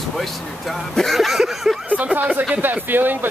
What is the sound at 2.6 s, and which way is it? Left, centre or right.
Speech, right.